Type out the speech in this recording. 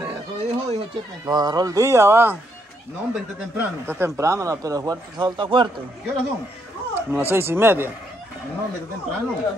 Eso dijo Chepe. Lo agarró el día, va. No, hombre, está temprano. Está temprano, pero fuerte, el sol está fuerte. ¿Qué horas son? Como las 6:30. No, hombre, está temprano.